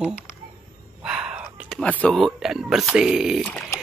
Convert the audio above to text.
Wow, kita masuk dan bersih.